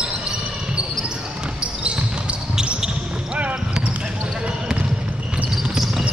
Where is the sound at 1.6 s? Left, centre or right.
Right.